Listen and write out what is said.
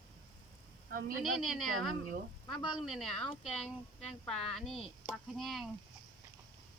เอามี อันนี้เนี่ย มาเบิ่งเนี่ย เอาแกงปลา อันนี้ผักขะแยง